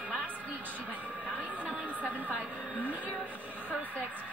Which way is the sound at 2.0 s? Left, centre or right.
Right.